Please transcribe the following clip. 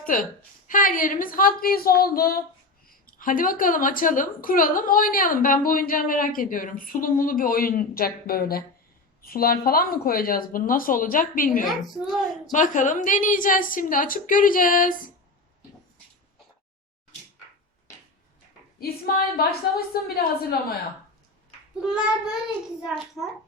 Her yerimiz Hot Wheels oldu. Hadi bakalım açalım, kuralım, oynayalım. Ben bu oyuncağı merak ediyorum. Sulu mulu bir oyuncak böyle. Sular falan mı koyacağız? Bu nasıl olacak bilmiyorum. Evet, sulu oyuncak. Bakalım deneyeceğiz şimdi. Açıp göreceğiz. İsmail, başlamışsın bile hazırlamaya. Bunlar böyleydi zaten.